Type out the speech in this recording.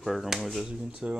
Program as you can tell.